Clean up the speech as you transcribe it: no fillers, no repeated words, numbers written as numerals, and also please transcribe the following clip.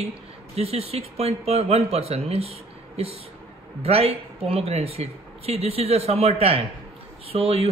This is 6.1%, means it's dry pomegranate seed. See, this is a summer time, so you